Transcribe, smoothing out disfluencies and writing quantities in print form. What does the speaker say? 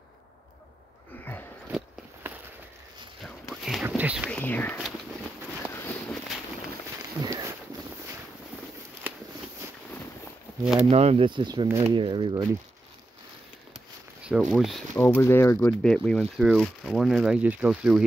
Okay, up this way here. Yeah, none of this is familiar, everybody. So it was over there a good bit we went through. I wonder if I just go through here.